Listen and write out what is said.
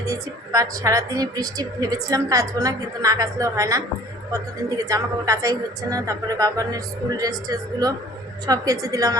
দিয়েছি। বাট সারাদিনই বৃষ্টি, ভেবেছিলাম কাচবো না, কিন্তু না কাচলেও হয় না। কতদিন থেকে জামা কাপড় কাচাই হচ্ছে না। তারপরে বাবানের স্কুল ড্রেস ট্রেসগুলো সব কেচে দিলাম।